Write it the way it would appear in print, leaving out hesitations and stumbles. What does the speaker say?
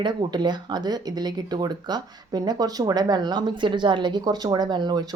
കൂട്ടില്ലേ, അത് ഇതിലേക്ക് ഇട്ട് കൊടുക്കുക. പിന്നെ കുറച്ചും കൂടെ വെള്ളം മിക്സിയുടെ ജാറിലേക്ക് കുറച്ചും കൂടെ വെള്ളം ഒഴിച്ച്.